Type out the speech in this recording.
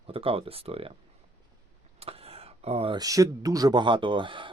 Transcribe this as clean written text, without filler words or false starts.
Отака от історія. Ще дуже багато.